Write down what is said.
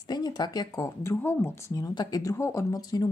Stejně tak jako druhou mocninu, tak i druhou odmocninu.